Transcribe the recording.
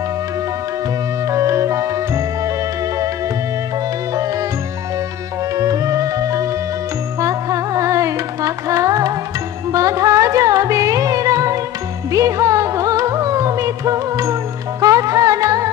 পাখায় পাখায় বাঁধা যাবে রায় বিহগ মিথুন কথা।